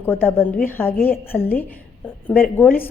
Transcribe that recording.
ಕೋತಾ ಬಂದ್ವಿ. ಹಾಗೆ ಅಲ್ಲಿ ಗೋಳಿ.